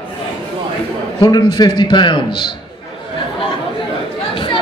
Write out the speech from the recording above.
£150.